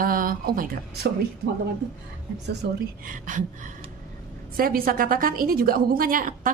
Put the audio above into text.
Oh my God, sorry teman-teman, I'm so sorry. Saya bisa katakan ini juga hubungannya.